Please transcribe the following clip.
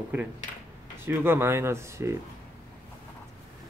그래. CU가 마이너스 10.